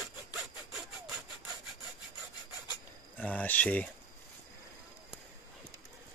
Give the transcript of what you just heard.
Ah, sé.